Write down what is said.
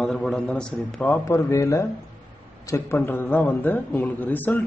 Mother போர்டாக இருந்தாலும் சரி, proper வேல செக் பண்ணுறது தான் வந்து உங்களுக்கு ரிசல்ட்.